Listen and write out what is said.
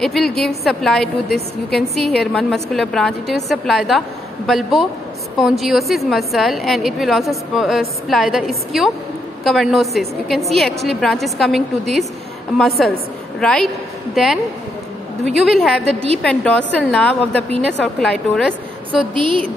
It will give supply to this. You can see here one muscular branch. It will supply the bulbospongiosus muscle, and it will also supply the ischiocavernosus. You can see actually branches coming to these muscles, right? Then you will have the deep and dorsal nerve of the penis or clitoris. So